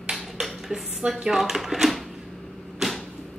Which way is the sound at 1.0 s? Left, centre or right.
Centre.